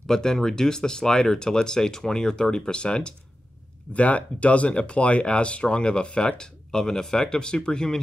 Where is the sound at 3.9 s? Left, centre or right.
Left; by 8.0 s centre.